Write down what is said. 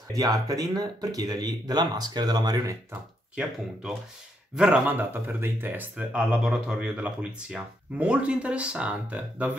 di Arkadin per chiedergli della maschera della marionetta, che appunto verrà mandata per dei test al laboratorio della polizia. Molto interessante, davvero.